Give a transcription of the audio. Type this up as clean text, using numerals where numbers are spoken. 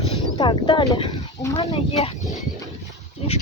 Так, далі у мене є трішки.